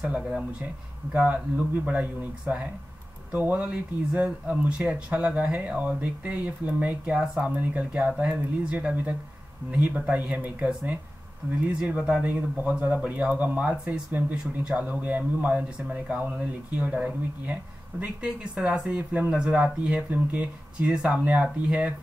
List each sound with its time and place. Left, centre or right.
0.0 s speech: centre